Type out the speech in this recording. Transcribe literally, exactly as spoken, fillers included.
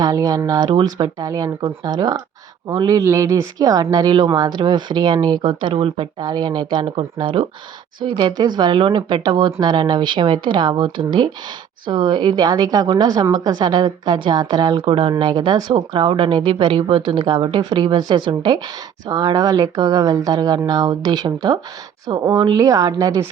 అన్న రూల్స్ పెట్టాలి అనుకుంటున్నారు. ఓన్లీ లేడీస్కి ఆర్డినరీలో మాత్రమే ఫ్రీ అని కొత్త రూల్ పెట్టాలి అని అయితే అనుకుంటున్నారు. సో ఇదైతే త్వరలోనే పెట్టబోతున్నారు అన్న విషయం అయితే రాబోతుంది. సో ఇది అదే కాకుండా సమ్మక్క సారక్క జాతరలు కూడా ఉన్నాయి కదా. సో క్రౌడ్ అనేది పెరిగిపోతుంది కాబట్టి ఫ్రీ బస్సెస్ ఉంటాయి. సో ఆడవాళ్ళు ఎక్కువగా వెళ్తారు అన్న ఉద్దేశంతో so only ordinary.